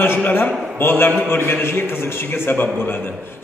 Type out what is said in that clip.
Shular ham bolalarni o'rganishiga, qiziqishiga sabab bo'ladi.